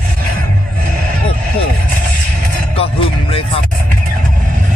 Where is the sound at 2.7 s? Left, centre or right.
Centre.